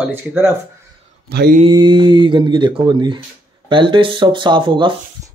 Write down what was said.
College की तरफ। भाई गंदगी देखो गंदगी, पहले तो ये सब साफ होगा।